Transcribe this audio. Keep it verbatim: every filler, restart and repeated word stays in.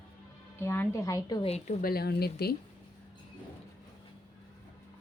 ఈ aunty height weight భలే ఉండిద్ది.